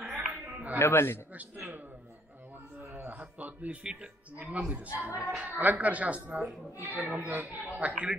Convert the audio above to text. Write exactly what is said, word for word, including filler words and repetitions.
Double ಇದೆ. ಸಾಕಷ್ಟು ಒಂದು ಹತ್ತು ಹದಿನೈದು ಫೀಟ್ ಮಿನಿಮಮ್ ಇದೆ ಸರ್. ಇದು ಅಲಂಕಾರ ಶಾಸ್ತ್ರ ಮತ್ತು ಕೆಲವೊಂದು ಆ ಕಿರೀಟ.